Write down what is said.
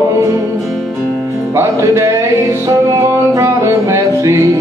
But today someone brought a message.